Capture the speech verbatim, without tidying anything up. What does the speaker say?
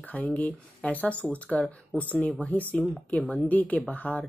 खाएंगे। ऐसा सोचकर उसने वहीं शिव के मंदिर के बाहर।